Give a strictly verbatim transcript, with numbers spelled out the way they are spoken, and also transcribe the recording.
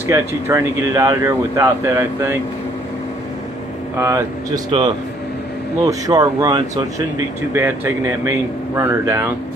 Sketchy trying to get it out of there without that, I think. Uh, just a little short run, so it shouldn't be too bad taking that main runner down.